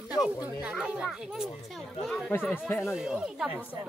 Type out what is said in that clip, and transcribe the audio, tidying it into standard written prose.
Pues este no yo.